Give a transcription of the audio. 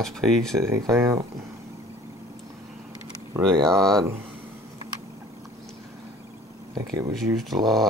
Piece that he found. Really odd. I think it was used a lot.